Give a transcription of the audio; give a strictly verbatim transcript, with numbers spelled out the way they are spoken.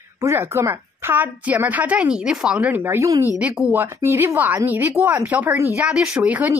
不是，哥们儿，他姐们儿，他在你的房子里面用你的锅、你的碗、你的锅碗瓢盆、你家的水和你。